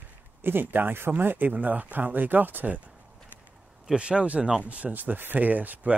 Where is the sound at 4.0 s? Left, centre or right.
Right.